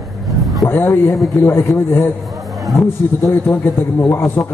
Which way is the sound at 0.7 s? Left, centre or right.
Left.